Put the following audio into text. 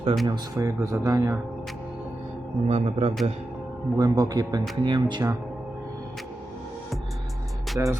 Spełniał swojego zadania. Ma naprawdę głębokie pęknięcia. Teraz